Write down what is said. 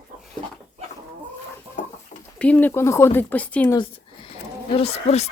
Півник он ходить постійно.